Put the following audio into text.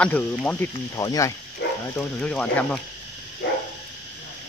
Ăn thử món thịt thỏ như này. Đấy, tôi thưởng thức cho các bạn xem thôi.